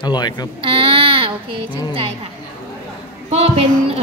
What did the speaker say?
อร่อยครับ โอเคชื่นใจค่ะ ก็เป็น